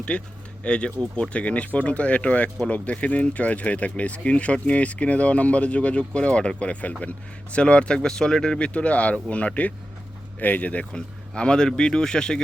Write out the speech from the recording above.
এই যে উপর থেকে নিচ পর্যন্ত, এটাও এক পলক দেখে নিন। চয়েস হয়ে থাকলে স্ক্রিনশট নিয়ে স্ক্রিনে দেওয়া নাম্বারে যোগাযোগ করে অর্ডার করে ফেলবেন। সেলোয়ার থাকবে সলিডের ভিতরে, আর ওনাটি এই যে দেখুন। আমাদের ভিডিও শেষে।